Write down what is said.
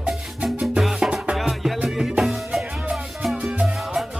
Ya la viejita.